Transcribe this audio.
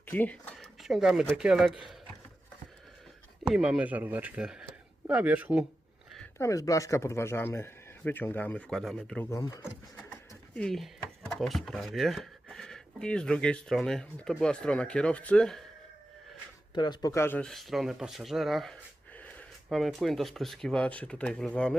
Ściągamy dekielek i mamy żaróweczkę na wierzchu. Tam jest blaszka, podważamy, wyciągamy, wkładamy drugą i po sprawie. I z drugiej strony, to była strona kierowcy. Teraz pokażę stronę pasażera. Mamy płyn do spryskiwaczy, tutaj wlewamy.